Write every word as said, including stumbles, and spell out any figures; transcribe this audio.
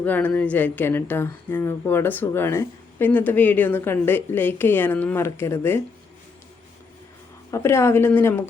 സുഖമാണെന്ന് വിചാരിക്കാൻ കേട്ടോ. ഞങ്ങൾക്ക് ഇവിടെ സുഖമാണ്. അപ്പോൾ ഇന്നത്തെ വീഡിയോ ഒന്ന് കണ്ട് ലൈക്ക് ചെയ്യാനൊന്നും മറക്കരുത്. അപ്പോൾ രാവിലെ ഒന്ന് നമുക്ക്.